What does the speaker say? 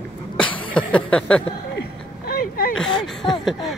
Ay, ay, ay, ay, ay.